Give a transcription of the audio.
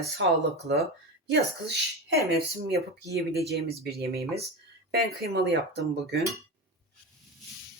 Sağlıklı, yaz kış her mevsim yapıp yiyebileceğimiz bir yemeğimiz. Ben kıymalı yaptım bugün.